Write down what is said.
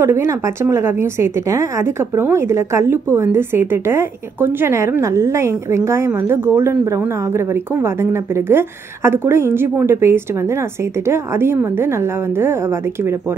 கூடவே நான் பச்சை மிளகாவையும் சேர்த்துட்டேன். அதுக்கப்புறம் இதில் கல்லுப்பு வந்து சேர்த்துட்டு கொஞ்ச நேரம் நல்லா வெங்காயம் வந்து கோல்டன் ப்ரௌன் ஆகுற வரைக்கும் வதங்கின பிறகு அது கூட இஞ்சி பூண்டு பேஸ்ட் வந்து நான் சேர்த்துட்டு அதையும் வந்து நல்லா வந்து வதக்கி விட போகிறேன்.